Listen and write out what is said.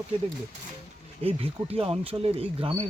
কে দেখবে? এই ভেকুটিয়া অঞ্চলের এই গ্রামের।